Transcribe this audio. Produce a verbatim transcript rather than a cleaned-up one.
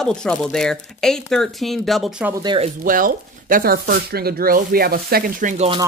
Double trouble there. eight thirteen, double trouble there as well. That's our first string of drills. We have a second string going on.